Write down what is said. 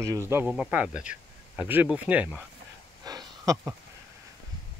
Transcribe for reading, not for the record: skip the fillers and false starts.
Znowu ma padać, a grzybów nie ma.